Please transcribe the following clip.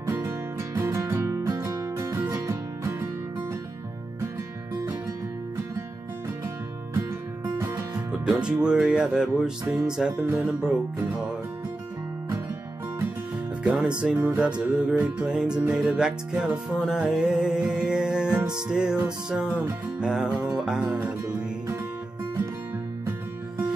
Well, don't you worry, I've had worse things happen than a broken heart. I've gone insane, moved out to the Great Plains and made it back to California, and still somehow I believe.